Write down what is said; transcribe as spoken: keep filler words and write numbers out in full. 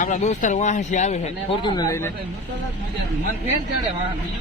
આપણા દોસ્તાર વાહન આવે છે ફોર્ચ્યુનર લઈને. મન ફેર ચડે વાહન.